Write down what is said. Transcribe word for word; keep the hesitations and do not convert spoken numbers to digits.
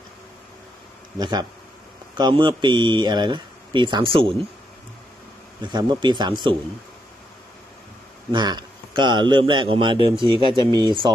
นะครับ ก็เมื่อปีอะไรนะปีสามสิบ นะครับเมื่อปีสามสิบ นะฮะก็เริ่มแรกออกมาเดิมทีก็จะมีซ